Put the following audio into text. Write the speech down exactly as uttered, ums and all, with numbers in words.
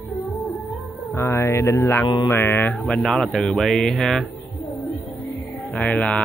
Đây, Đinh Lăng nè, bên đó là Từ Bi ha. Đây là.